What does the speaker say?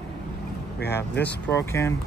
We have this broken.